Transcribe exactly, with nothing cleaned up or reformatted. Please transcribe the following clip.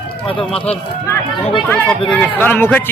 মাথা মাথা সব বেড়ে গেছে। কারণ মুখের।